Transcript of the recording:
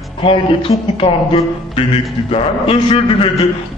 Karga çok utandı. Benekli'den özür diledi.